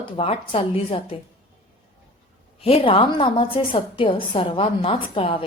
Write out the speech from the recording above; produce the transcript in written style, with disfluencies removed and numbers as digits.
वाट चालली जाते. हे राम नामाचे सत्य सर्वांनाच कळावे.